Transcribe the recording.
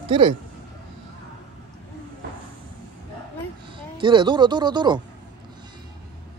Tire. Tire, duro, duro, duro.